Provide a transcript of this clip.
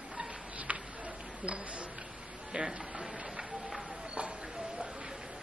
Yes. Here.